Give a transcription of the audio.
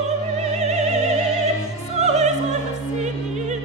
Sighs I have seen thee.